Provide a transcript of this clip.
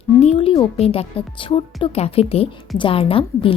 Newly opened একটা ছোট্ট ক্যাফেতে, যার নাম।